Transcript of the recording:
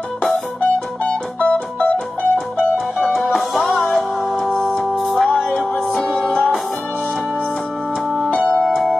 And the lies lie between the sheets.